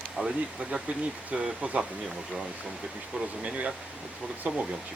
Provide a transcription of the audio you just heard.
Ale nikt, tak jakby nikt poza tym, nie wiem, może oni są w jakimś porozumieniu, jak, co mówią ci?